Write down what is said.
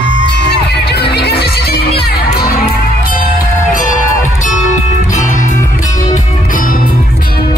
I'm gonna do it because it's in England.